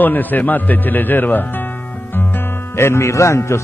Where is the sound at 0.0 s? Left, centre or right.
Left.